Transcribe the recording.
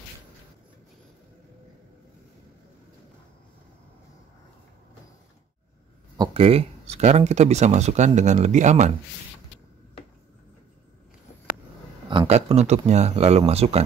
Oke, sekarang kita bisa masukkan dengan lebih aman. Angkat penutupnya lalu masukkan.